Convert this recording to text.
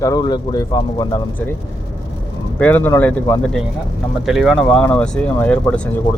கரூரில் இருக்கக்கூடிய ஃபார்முக்கு வந்தாலும் சரி, பேருந்து நிலையத்துக்கு வந்துட்டிங்கன்னா நம்ம தெளிவான வாகன வசதி நம்ம ஏற்பாடு செஞ்சு.